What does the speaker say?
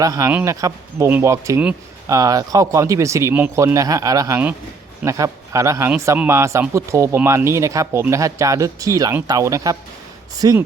รหังนะครับบ่งบอกถึง ข้อความที่เป็นสิริมงคลนะฮะอรหังนะครับอรหังสัมมาสัมพุทโธประมาณนี้นะครับผมนะฮะจารึกที่หลังเต่านะครับ ซึ่ง